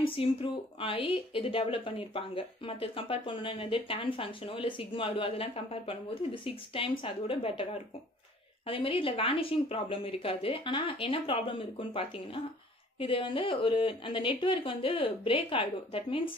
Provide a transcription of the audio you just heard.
Improve ஆகி இது develop பண்ணியிருப்பாங்க. மற்றது கம்பேர் பண்ணணும்னா என்னது, டேன் ஃபங்க்ஷனோ இல்லை சிக்மாய்டோ அதெல்லாம் கம்பேர் பண்ணும்போது இது 6 டைம்ஸ் அதோட பெட்டராக இருக்கும். அதே மாதிரி இதில் வேனிஷிங் ப்ராப்ளம் இருக்காது. ஆனால் என்ன ப்ராப்ளம் இருக்குன்னு பார்த்தீங்கன்னா, இது வந்து ஒரு அந்த நெட்ஒர்க் வந்து பிரேக் ஆகிடும். That means